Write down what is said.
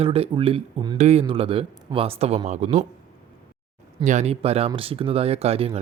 ഉള്ളിൽ ഉണ്ട് എന്നുള്ളത് വാസ്തവമാകുന്നു. ഞാനീ പരാമർശിക്കുന്നതായ കാര്യങ്ങൾ.